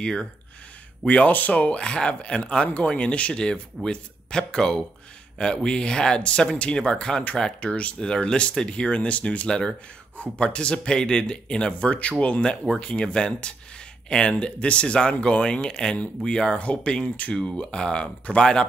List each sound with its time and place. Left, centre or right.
0.0 s speech: centre
1.0 s speech: left
3.8 s speech: centre
7.6 s speech: left
8.3 s speech: left
9.5 s speech: centre
10.1 s speech: left